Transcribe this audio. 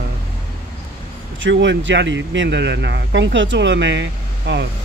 去问家里面的人啊，功课做了没？哦。